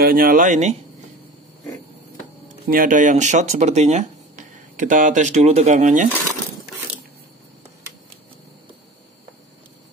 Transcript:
Nyala ini. Ini ada yang short sepertinya. Kita tes dulu tegangannya.